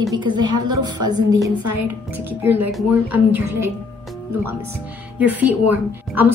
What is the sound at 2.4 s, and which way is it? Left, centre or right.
Speech, centre.